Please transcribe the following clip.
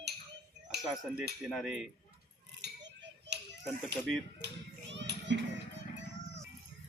असा संदेश देणारे संत कबीर.